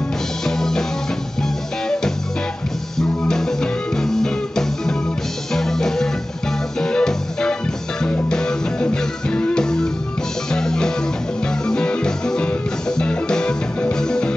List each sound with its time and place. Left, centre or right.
0.5 s music: centre
3.0 s music: centre